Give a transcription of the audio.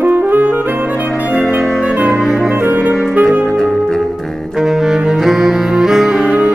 (no speech)